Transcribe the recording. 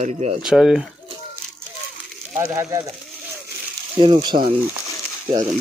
अच्छा जी। ये नुकसान प्याज।